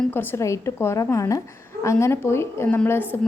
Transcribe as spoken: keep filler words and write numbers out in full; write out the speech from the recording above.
കുറച്ച് റേറ്റ് കുറവാണ്. അങ്ങനെ പോയി നമ്മൾ.